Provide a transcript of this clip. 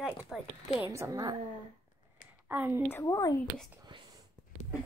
I like to play games on that. And what are you just doing?